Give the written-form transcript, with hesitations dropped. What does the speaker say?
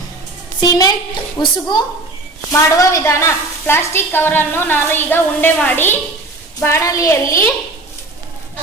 Cement ಉಸುಗು ಮಾಡುವ ವಿಧಾನ. Plastic ಕವರನ್ನು ನಾನು ಈಗ ಉಂಡೆ ಮಾಡಿ ಬಾಣಲಿಯಲ್ಲಿ.